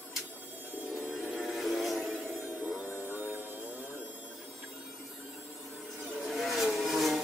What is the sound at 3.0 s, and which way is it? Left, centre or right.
Music, right.